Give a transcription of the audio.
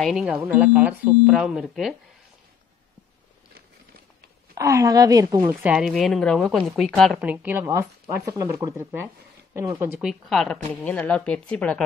ஷைனிங்காகவும் நல்லா கலர் சூப்பராகவும் இருக்குது. அழகாகவே இருக்குது உங்களுக்கு சாரீ. வேணுங்கிறவங்க கொஞ்சம் குயிக் ஆர்டர் பண்ணி, கீழே வாட்ஸ்அப் நம்பர் கொடுத்துருக்குறேன், வேணுங்க கொஞ்சம் குயிக்காக ஆர்டர் பண்ணிக்கோங்க. நல்லா ஒரு பெப்சி பழ.